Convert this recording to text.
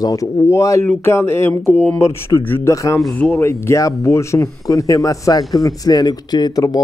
Voy, Lukan MK11 tushdi, juda ham zo'r va gap bo'lishi mumkin emas. 8-chilarni kuchaytirib.